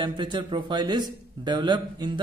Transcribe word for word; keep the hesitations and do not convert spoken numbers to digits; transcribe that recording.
Temperature profile is developed in the.